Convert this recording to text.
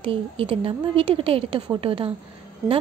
இது நம்ம வீட்டுக்கிட்ட எடுத்த ஃபோட்டோ தான்.